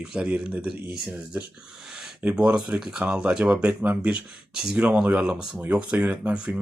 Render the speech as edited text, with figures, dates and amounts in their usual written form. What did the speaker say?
Keyifler yerindedir, iyisinizdir. Bu ara sürekli kanalda acaba Batman bir çizgi roman uyarlaması mı yoksa yönetmen filmi